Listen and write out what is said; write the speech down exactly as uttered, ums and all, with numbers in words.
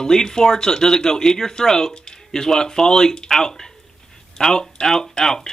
Lean forward so it doesn't go in your throat. You just want it falling out. Out, out, out.